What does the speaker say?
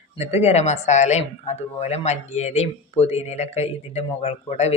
എന്നിട്ട് ഗരം മസാലയും അതുപോലെ മല്ലിയിലയും പുതിനയിലൊക്കെ ഇതിന്റെ മുകളിൽ കൂടെ.